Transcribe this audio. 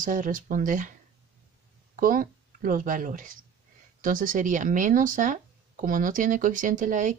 A responder con los valores. Entonces sería menos a, como no tiene coeficiente la x,